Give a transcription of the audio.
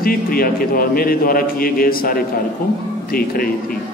क्रिया के द्वारा, मेरे द्वारा किए गए सारे कार्य को देख रही थी।